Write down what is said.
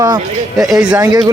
এই জাঙ্গিয়াগুলো।